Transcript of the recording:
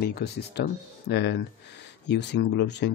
Ecosystem and using blockchain.